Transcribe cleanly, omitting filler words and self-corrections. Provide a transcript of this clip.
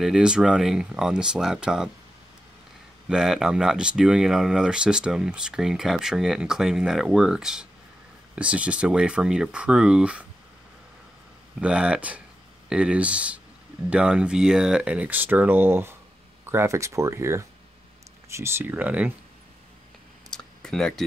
It is running on this laptop, that I'm not just doing it on another system, screen capturing it and claiming that it works. This is just a way for me to prove that it is done via an external graphics port here, which you see running, connected.